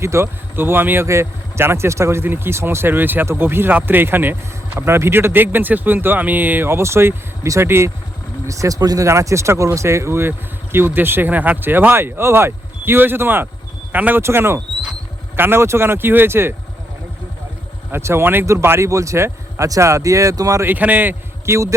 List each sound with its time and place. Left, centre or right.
0.0 s speech: right
8.4 s speech: right
9.0 s speech: right
14.2 s speech: right
17.9 s speech: right
20.7 s a man's voice: right